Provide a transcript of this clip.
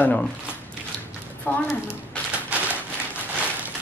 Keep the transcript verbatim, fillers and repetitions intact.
സാധനമാണ്. ഫോണാണോ?